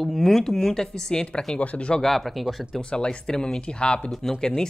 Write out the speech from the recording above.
Muito, muito eficiente para quem gosta de jogar, para quem gosta de ter um celular extremamente rápido, não quer nem